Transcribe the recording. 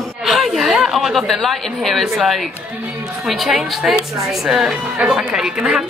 Oh yeah, oh my god, the light in here is like, can we change this? Is this a... Okay, you're gonna have